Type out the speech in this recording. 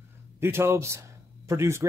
Dutobes produce great.